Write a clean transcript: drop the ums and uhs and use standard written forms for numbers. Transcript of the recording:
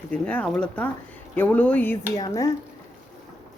அவ்வளோதான். எவ்வளோ ஈஸியான.